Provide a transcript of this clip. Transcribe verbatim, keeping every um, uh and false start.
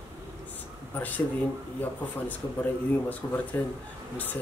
Barashadiin iyo qof aan iska baray, idinka ma isku barteen mise?